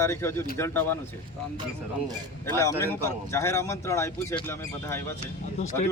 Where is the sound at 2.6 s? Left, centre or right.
Centre.